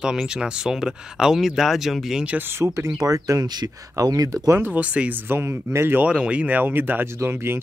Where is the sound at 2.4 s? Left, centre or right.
Right.